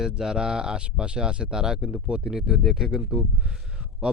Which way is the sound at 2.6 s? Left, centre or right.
Centre.